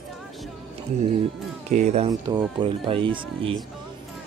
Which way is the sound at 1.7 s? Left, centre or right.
Right.